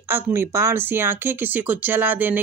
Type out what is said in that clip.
अग्निबाण सी आंखें किसी को जला देने।